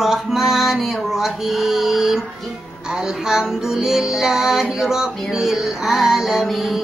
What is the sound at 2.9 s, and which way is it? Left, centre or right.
Music, centre.